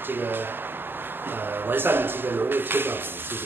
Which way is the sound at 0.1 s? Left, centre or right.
Right.